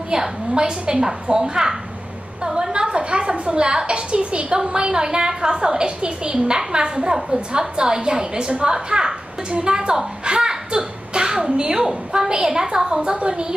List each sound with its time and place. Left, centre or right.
0.1 s a woman's voice: right
10.2 s a sound: right
12.1 s a woman's voice: right